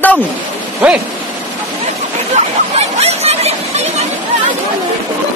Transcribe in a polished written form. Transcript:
Tong. Hei.